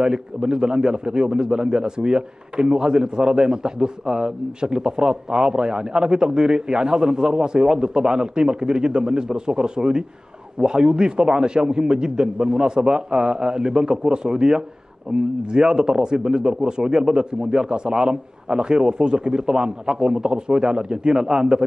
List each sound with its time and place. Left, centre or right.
0.0 s a man's voice: right